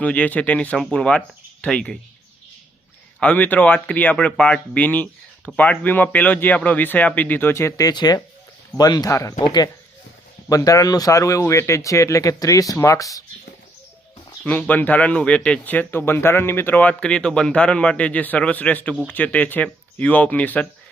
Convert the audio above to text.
જે છે તેની સંપૂર્ણ વાત થઈ ગઈ. હવે મિત્રો, વાત કરીએ આપણે પાર્ટ બીની. તો પાર્ટ બીમાં પેલો જે આપણો વિષય આપી દીધો છે તે છે બંધારણ. ઓકે, બંધારણનું સારું એવું વેટેજ છે, એટલે કે 30 માર્ક્સનું બંધારણનું વેટેજ છે. તો બંધારણની મિત્રો વાત કરીએ તો બંધારણ માટે જે સર્વશ્રેષ્ઠ બુક છે તે છે યુવા ઉપનિષદ.